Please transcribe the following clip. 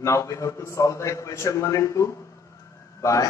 Now we have to solve the equation 1 and 2 by.